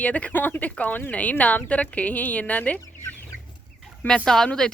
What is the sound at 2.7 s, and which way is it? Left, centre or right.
Chicken, left.